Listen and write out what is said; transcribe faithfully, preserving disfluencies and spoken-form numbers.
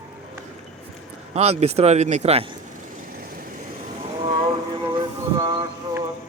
А, бістро "Рідний край". Славні молитву нашу.